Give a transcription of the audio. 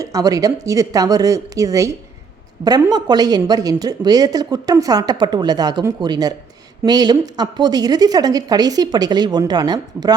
அவரிடம் இது தவறு, இதை பிரம்ம கொலை என்பர் என்று வேதத்தில் குற்றம் சாட்டப்பட்டுள்ளதாகவும் கூறினர். மேலும் அப்போது இறுதி சடங்கின் கடைசி படிகளில் ஒன்றான.